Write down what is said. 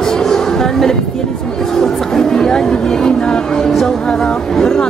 الملابس ديالي نتوما كتشوفوا التقليدية اللي هي كاينه جوهره.